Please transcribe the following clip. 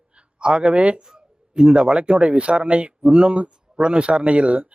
ஆகவே இந்த வழக்கினுடைய விசாரணை இன்னும் புலன் விசாரணையில்.